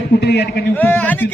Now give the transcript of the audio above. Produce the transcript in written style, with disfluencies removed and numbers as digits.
कुठे या ठिकाणी उपस्थित असतील.